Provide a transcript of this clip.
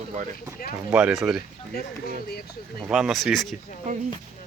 В баре, смотри. Ванна с виски.